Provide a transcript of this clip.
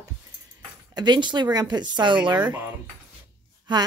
Eventually, we're going to put solar. Huh?